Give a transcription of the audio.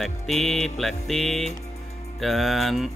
Black tea, dan.